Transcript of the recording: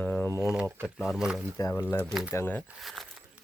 Mono app cut normal வந்து தேவையில்லை அப்படின்ட்டாங்க.